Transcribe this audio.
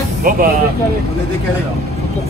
Bon bah, On est décalé.